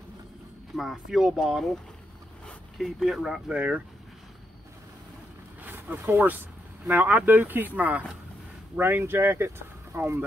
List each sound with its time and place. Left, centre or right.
0.7 s speech: centre
2.8 s speech: centre
3.3 s speech: centre
5.6 s speech: right